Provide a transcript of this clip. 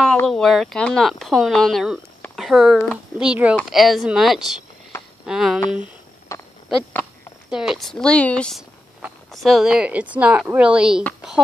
All the work. I'm not pulling on her lead rope as much, but there it's loose, so there it's not really pulling.